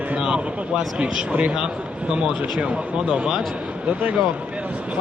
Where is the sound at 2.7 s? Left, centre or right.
Right.